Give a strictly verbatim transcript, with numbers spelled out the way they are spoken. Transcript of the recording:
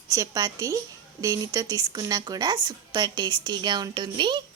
చపాతీ దేనితో తీసుకున్నా కూడా సూపర్ టేస్టీగా ఉంటుంది.